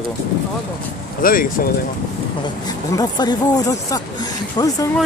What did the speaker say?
Lo sapevi che questa cosa di ma? Andare a fare foto, sta.